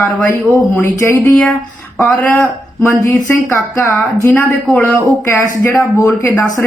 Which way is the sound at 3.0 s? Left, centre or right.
Left.